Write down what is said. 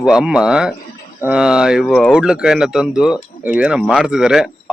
ಅಮ್ಮ ಇವು ಔಡ್ಲಕಾಯಿನ ತಂದು ಏನೋ ಮಾಡ್ತಿದ್ದಾರೆ.